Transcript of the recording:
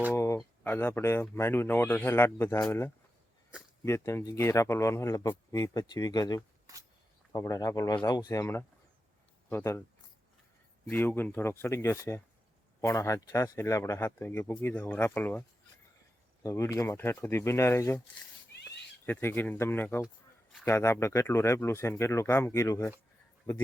તો આજે આપણે માંડવીનો ઓર્ડર છે, લાટ બધા આવેલા. બે ત્રણ જગ્યાએ રાપલવાનું છે, લગભગ 20-25 વીઘા જેવું. તો આપણે રાપલવા જવું છે હમણાં. તો અત્યારે દી ઉગીને થોડોક ચડી ગયો છે, 6:45 છાસ, એટલે આપણે 7 વાગે પૂગી જાવ રાપલવા. તો વિડીયોમાં ઠેઠ સુધી બન્યા રહેજો, જેથી કરીને તમને કહું કે આજે આપણે કેટલું રાપલું છે અને કેટલું કામ કર્યું છે. બધી.